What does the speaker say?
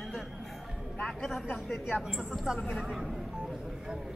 काकत हात घालते ती, आता तसंच चालू केलं ते.